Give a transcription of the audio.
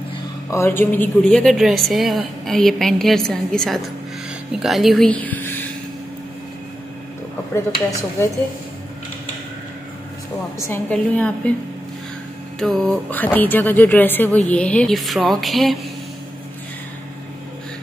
और जो मेरी गुड़िया का ड्रेस है, ये पैंट है अरसलान के साथ निकाली हुई। तो कपड़े तो प्रेस हो गए थे, इसको वापस हैंग कर लूँ यहाँ पे। तो खतीजा का जो ड्रेस है वो ये है, ये फ्रॉक है।